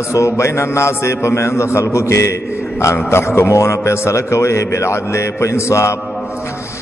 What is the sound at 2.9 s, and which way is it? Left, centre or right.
A man's voice, left.